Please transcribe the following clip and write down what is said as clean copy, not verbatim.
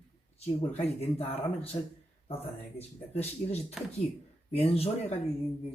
직업을 가지게 된다라는 것을 나타내는 것입니다. 이것이 특히 왼손에 가지고.